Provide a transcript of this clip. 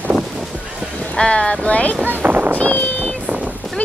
Blake, cheese. Let me